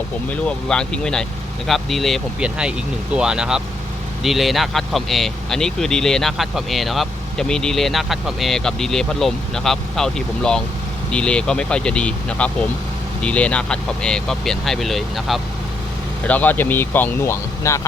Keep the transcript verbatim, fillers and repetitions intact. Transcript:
ผมไม่รู้ว่าวางทิ้งไว้ไหนนะครับรีเลย์ผมเปลี่ยนให้อีกหนึ่งตัวนะครับ รีเลย์หน้าคลัตช์คอมแอร์อันนี้คือรีเลย์หน้าคลัตช์คอมแอร์นะครับจะมีรีเลย์หน้าคลัตช์คอมแอร์กับรีเลย์พัดลมนะครับเท่าที่ผมลองรีเลย์ก็ไม่ค่อยจะดีนะครับผมรีเลย์หน้าคลัตช์คอมแอร์ก็เปลี่ยนให้ไปเลยนะครับ แล้วก็จะมีกล่องหน่วงหน้าคลัตช์